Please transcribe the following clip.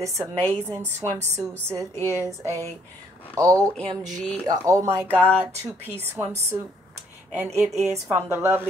This amazing swimsuit. It is a OMG, oh my God, two-piece swimsuit. And it is from the lovely